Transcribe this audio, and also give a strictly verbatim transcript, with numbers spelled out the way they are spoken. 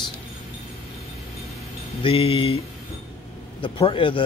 The, the, the